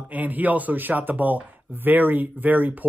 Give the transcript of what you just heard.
And he also shot the ball very, very poor.